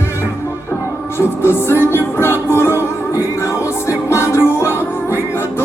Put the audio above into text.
Жовто-синім прапором і на осліп мандрував, і на.